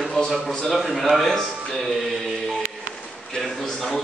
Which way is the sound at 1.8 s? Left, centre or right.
Centre.